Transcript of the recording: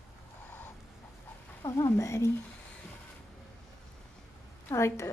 Hold on, buddy. I like the